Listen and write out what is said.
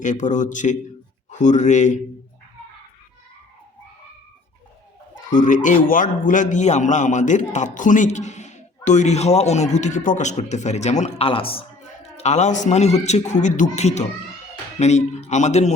এরপরে হচ্ছে hurray, hurray. এই ওয়ার্ডগুলো দিয়ে আমরা আমাদের তাৎক্ষণিক তৈরি হওয়া অনুভূতিকে প্রকাশ করতে পারি। যেমন আলাস, আলাস মানে হচ্ছে খুবই দুঃখিত, মানে আমাদের।